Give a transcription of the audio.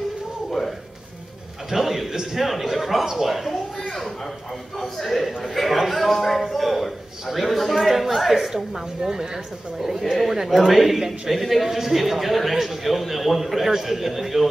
I'm telling you, this town needs a crosswalk. I'm saying, like, Crosswalk, street He's done like this stole my woman or something like that. You can tell we're not Or maybe they could just get together and actually go in that one direction and then go.